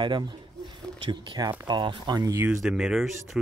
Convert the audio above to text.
Item to cap off unused emitters through.